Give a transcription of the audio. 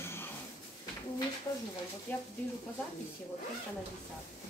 Не скажу вам, вот я вижу по записи, вот только на 10.